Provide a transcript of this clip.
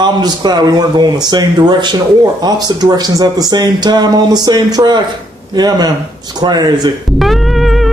I'm just glad we weren't going the same direction or opposite directions at the same time on the same track. Yeah, man, it's crazy.